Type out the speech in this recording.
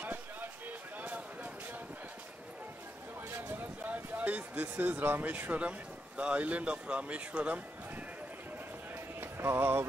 This is Rameshwaram, the island of Rameshwaram.